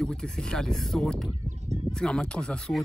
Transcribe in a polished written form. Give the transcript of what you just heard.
Ukuthi sihlale sisodwa singamaXhosa sodwa.